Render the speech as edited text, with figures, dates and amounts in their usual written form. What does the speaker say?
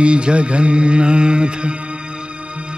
Jagannath.